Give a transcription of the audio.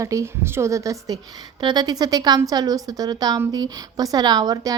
शोधत असते. तर आता तिचं ते काम चालू असतं. तर आता आमरी पसारा आवरते.